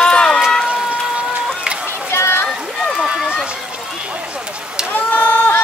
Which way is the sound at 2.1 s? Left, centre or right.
Left.